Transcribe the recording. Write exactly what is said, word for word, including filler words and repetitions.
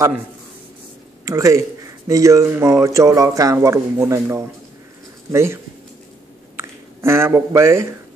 N។ OK នេះយើងមកចូលដល់ការអនុវត្តរូបមន្តតែម្ដងនេះ A បូក B។